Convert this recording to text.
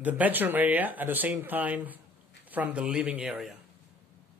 The bedroom area at the same time from the living area.